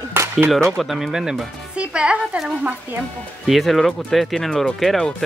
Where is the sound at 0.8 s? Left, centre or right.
Centre.